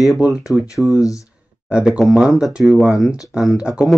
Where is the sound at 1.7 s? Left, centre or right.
Centre.